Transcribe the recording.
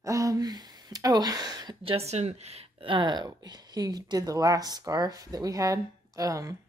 Oh, Justin, he did the last scarf that we had.